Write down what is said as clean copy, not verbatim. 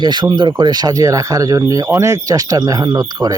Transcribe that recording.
সুন্দর করে সাজিয়ে রাখার জন্য অনেক চেষ্টা মেহনত করে।